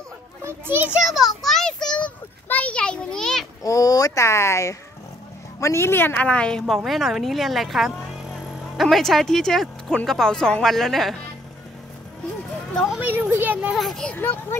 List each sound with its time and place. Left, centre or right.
0.4 s children playing: right
1.0 s speech: centre
1.4 s child singing: centre
2.4 s a sound: left
3.6 s a sound: left
4.2 s a woman's voice: left
6.2 s a woman's voice: centre
6.7 s speech: centre
8.1 s music: centre
10.0 s speech: centre
13.0 s a child's voice: right
13.7 s speech: centre
14.1 s a woman's voice: left